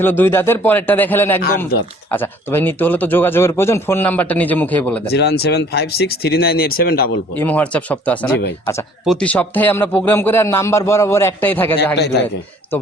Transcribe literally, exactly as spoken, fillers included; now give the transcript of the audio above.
ছিল দুই দাঁতের, পরেরটা দেখালেন একদম আট দাঁত। আচ্ছা, তো ভাই নিতে হলে তো যোগাযোগের প্রয়োজন, ফোন নাম্বারটা নিজে মুখেই বলে দেন। Zero one seven five six three nine eight seven double four. Imo WhatsApp সপ্তাহ আছে না? জি ভাই। আচ্ছা, প্রতি সপ্তাহে আমরা প্রোগ্রাম করে আর নাম্বার বরাবর একটাই থাকে জাহাঙ্গীর ভাইয়ের। থাকে। তো।